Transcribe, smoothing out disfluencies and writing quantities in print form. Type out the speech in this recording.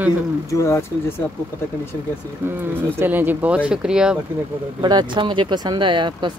जो है आजकल जैसे आपको पता कंडीशन कैसी है। चलें जी, बहुत शुक्रिया, बड़ा अच्छा मुझे पसंद आया आपका।